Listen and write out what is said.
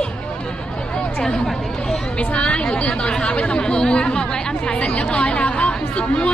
ไม่ใช่หนูตื่นตอนเช้าไปทำบุญ เสร็จเรียบร้อยแล้วก็รู้สึกง่วง